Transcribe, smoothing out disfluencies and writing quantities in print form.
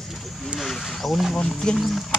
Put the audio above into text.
អូនបងទៀន។